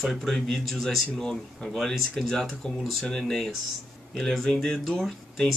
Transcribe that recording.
Foi proibido de usar esse nome. Agora ele se candidata como Luciano Enéas. Ele é vendedor, tem